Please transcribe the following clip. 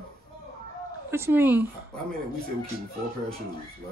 What you mean? I mean, we said we keeping 4 pair of shoes, right?